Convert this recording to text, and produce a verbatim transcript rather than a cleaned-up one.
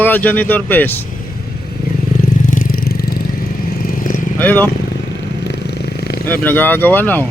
Ka janitor face. Ayun oh. Ayun, pinagagawa na oh.